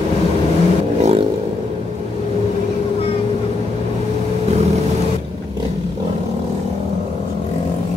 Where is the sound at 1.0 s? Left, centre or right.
Right.